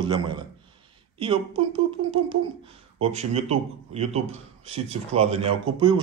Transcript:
Для мене. І пум-пум-пум-пум-пум. В общем, YouTube всі ці вкладення окупив.